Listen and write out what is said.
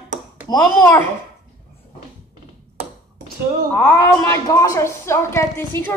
One more. 2. Oh my gosh, I suck at this. These are